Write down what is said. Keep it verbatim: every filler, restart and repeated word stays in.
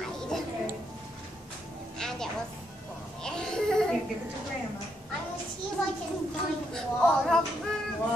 Okay. And it was smaller. Here, give it to Grandma. I'm gonna see if I can find Wally.